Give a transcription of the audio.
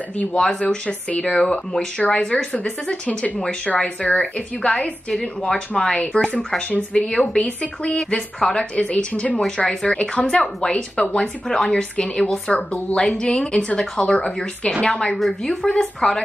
The Wazo Shiseido Moisturizer. So this is a tinted moisturizer. If you guys didn't watch my first impressions video, basically this product is a tinted moisturizer. It comes out white, but once you put it on your skin, it will start blending into the color of your skin. Now, my review for this product